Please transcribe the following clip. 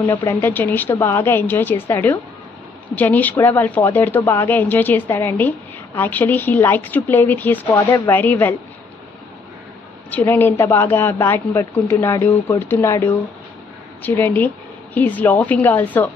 ఉన్నప్పుడంతా జనీష్తో బాగా ఎంజాయ్ చేస్తాడు. జనీష్ కూడా వాళ్ళ ఫాదర్తో బాగా ఎంజాయ్ చేస్తాడండి. Actually he likes to play with his father very well. చూడండి ఎంత బాగా బ్యాట్ని పట్టుకుంటున్నాడు, కొడుతున్నాడు. చూడండి, he is laughing also.